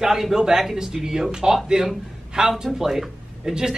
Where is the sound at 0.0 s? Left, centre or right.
Centre.